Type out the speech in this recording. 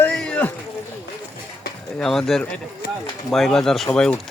এই আমাদের ভাই বাজার সবাই উঠতে।